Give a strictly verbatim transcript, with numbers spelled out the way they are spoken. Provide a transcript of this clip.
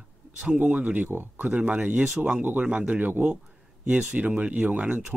성공을 누리고 그들만의 예수 왕국을 만들려고 예수 이름을 이용하는